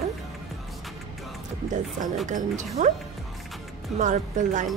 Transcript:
እንደዛ ነገር እንዲሆን marble.